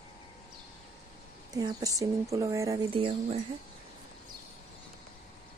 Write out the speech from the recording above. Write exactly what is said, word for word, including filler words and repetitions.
तो यहाँ पर स्विमिंग पूल वगैरह भी दिया हुआ है।